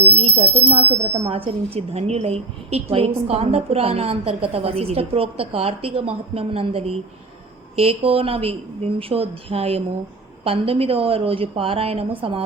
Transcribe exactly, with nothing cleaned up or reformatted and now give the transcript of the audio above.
ఈ చతుర్మాస్య వ్రతమాచరించి ధన్యులై ఇట్లు స్కాంద పురాణాంతర్గత వశిష్ఠ ప్రోక్త కార్తీక మహాత్మ్యమునందలి ఏకోన వింశోధ్యాయము పంతొమ్మిదవ రోజు పారాయణము సమాప్తం.